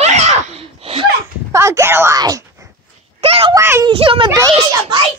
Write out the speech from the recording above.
Get away! Get away, you human beast!